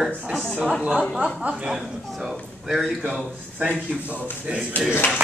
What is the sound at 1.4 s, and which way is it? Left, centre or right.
Speech, centre.